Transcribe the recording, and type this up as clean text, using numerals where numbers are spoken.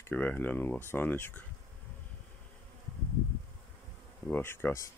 Виглянуло сонечко. Важка.